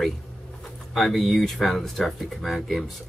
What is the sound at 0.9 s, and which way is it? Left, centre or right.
Speech, centre.